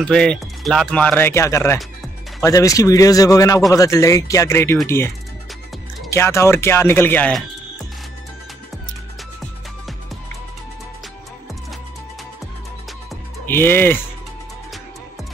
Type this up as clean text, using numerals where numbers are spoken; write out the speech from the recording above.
पे लात मार रहा है, क्या कर रहा है। और जब इसकी वीडियोस देखोगे ना आपको पता चल जाएगा कि क्या क्रिएटिविटी है, क्या था और क्या निकल के आया है। ये।